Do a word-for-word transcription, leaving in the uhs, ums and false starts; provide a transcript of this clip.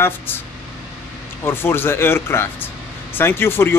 Or for the aircraft. Thank you for your